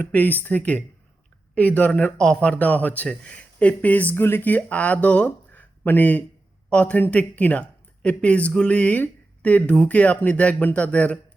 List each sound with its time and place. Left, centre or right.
0.0 s speech: left
2.1 s speech: centre
2.5 s speech: left
4.1 s speech: left
4.4 s speech: left
6.7 s a man's voice: left